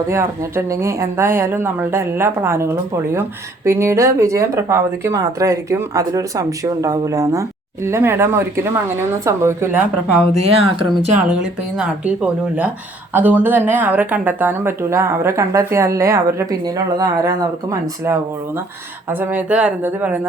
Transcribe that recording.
അറിഞ്ഞിട്ടുണ്ടെങ്കിൽ എന്തായാലും നമ്മളുടെ എല്ലാ പ്ലാനുകളും പൊളിയും. പിന്നീട് വിജയം പ്രഭാവതിക്ക് മാത്രമായിരിക്കും, അതിലൊരു സംശയം ഉണ്ടാവില്ല എന്ന്. ഇല്ല മേഡം, ഒരിക്കലും അങ്ങനെയൊന്നും സംഭവിക്കില്ല. പ്രഭാവതിയെ ആക്രമിച്ച ആളുകളിപ്പോൾ ഈ നാട്ടിൽ പോലുമില്ല. അതുകൊണ്ട് തന്നെ അവരെ കണ്ടെത്താനും പറ്റില്ല. അവരെ കണ്ടെത്തിയാലേ അവരുടെ പിന്നിലുള്ളത് ആരാന്ന് അവർക്ക് മനസ്സിലാവുള്ളൂ എന്ന്. ആ സമയത്ത് അരുന്ധതി പറയുന്ന.